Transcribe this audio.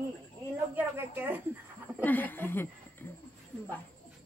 Y no quiero que quede nada. Va.